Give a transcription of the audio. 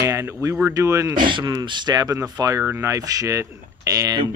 And we were doing some stab in the fire knife shit, and